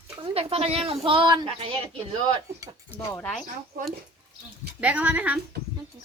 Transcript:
มันเป็นผักกระแยงของพร ผักกระแยงก็กินโลด บ่ได้ เอาคน แบกเอามาไหมฮัม